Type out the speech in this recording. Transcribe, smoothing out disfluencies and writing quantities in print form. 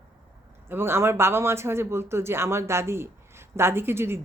এবং আমার বাবা মাঝে মাঝে বলতো যে আমার দাদিকে যদি